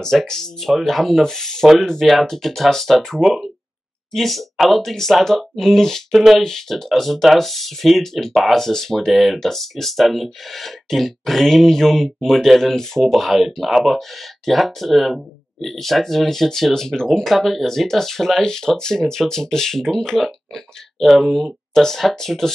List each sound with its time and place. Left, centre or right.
0.0 s speech: centre